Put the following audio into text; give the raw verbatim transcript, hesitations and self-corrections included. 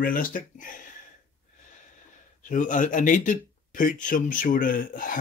Realistic. So I, I need to put some sort of